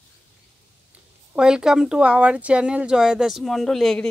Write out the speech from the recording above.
Welcome to our channel Joya Das Mondal agri.